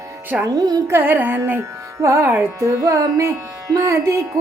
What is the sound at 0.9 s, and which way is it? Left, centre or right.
Music, right.